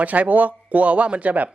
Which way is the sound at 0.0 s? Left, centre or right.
Right.